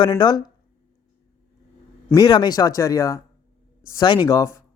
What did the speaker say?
And all, me Ramesh Acharya signing off.